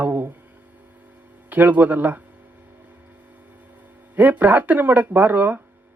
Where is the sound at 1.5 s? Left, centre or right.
Right.